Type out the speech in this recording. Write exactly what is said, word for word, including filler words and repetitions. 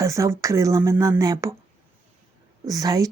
Казав крилами на небо. Зайчик.